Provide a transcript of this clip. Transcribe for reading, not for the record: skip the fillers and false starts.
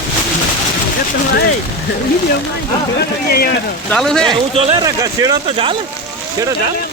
ચાલુ છે. હું ચોલે રે, છેડો તો ચાલ, છેડો ચાલ.